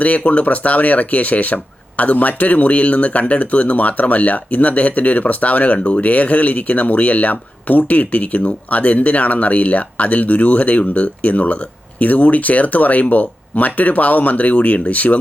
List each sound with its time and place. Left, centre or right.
0.3 s speech: left